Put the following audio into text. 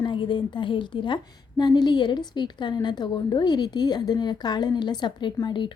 ಚೆನ್ನಾಗಿದೆ ಅಂತ ಹೇಳ್ತೀರಾ. ನಾನಿಲ್ಲಿ 2 ಸ್ವೀಟ್ ಕಾರ್ನನ್ನು ತೊಗೊಂಡು ಈ ರೀತಿ ಅದನ್ನೆಲ್ಲ ಕಾಳನ್ನೆಲ್ಲ ಸಪ್ರೇಟ್ ಮಾಡಿ.